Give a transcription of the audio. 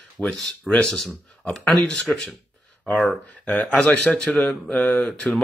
with racism of any description. Or, as I said to the